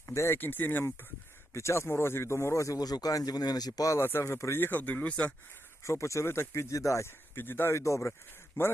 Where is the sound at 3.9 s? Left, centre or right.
Left.